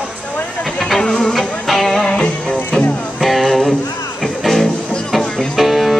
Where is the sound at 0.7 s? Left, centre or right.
Centre.